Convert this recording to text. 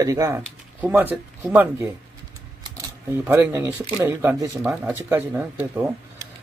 가 9만 개. 이 발행량의 10분의 1도 안 되지만 아직까지는 그래도.